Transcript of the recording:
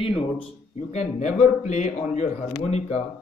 Notes you can never play on your harmonica.